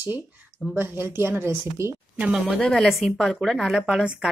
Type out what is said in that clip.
ரொம்ப ஹெல்த்தியான ரெசிபி. நம்ம முத வேலை சீம்பால் கூட நல்ல பாலும்.